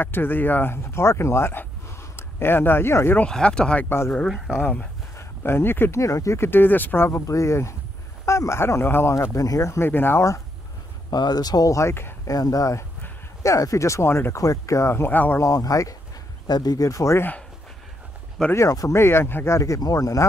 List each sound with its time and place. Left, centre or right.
0.0 s speech: left
3.3 s speech: centre
5.1 s a sound: left
5.9 s speech: left
9.1 s speech: left
11.1 s speech: left
12.3 s speech: left
15.0 s speech: left
15.4 s speech: left
16.4 s speech: left
18.5 s speech: left
18.9 s speech: left